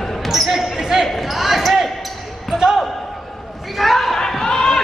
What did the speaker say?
直線，直線，直線，個組。